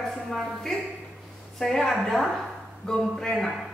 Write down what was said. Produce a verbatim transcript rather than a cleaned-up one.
Si Margrit, saya ada Gomphrena.